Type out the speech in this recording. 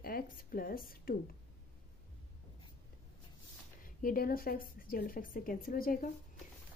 X plus 2। ये del of x del of x से cancel हो जाएगा।